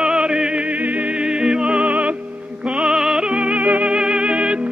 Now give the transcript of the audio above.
Rima.